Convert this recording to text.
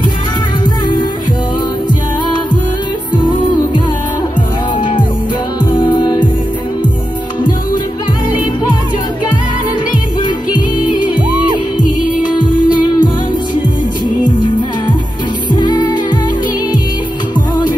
걷잡을 수가 없는 걸. 너무나 빨리 퍼져가는 이 불길. 이런 날 멈추지 마. 사랑이 오늘.